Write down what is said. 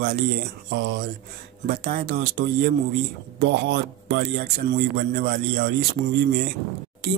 वाली है। और बताएं दोस्तों, ये मूवी बहुत बड़ी एक्शन मूवी बनने वाली है और इस मूवी में।